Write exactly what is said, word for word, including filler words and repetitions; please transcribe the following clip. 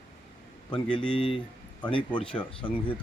पण गेली अनेक वर्ष संगमेश्वर.